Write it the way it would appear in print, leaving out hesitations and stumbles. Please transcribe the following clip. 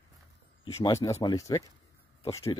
Die schmeißen erstmal nichts weg. Das steht.